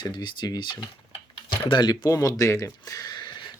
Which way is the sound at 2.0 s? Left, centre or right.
Left.